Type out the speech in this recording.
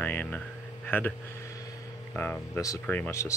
head. This is pretty much the